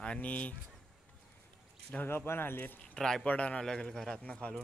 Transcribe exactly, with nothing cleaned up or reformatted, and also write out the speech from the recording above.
आणि ढगं पण आले, ट्रायपॉड आणावं लागेल घरातनं खालून.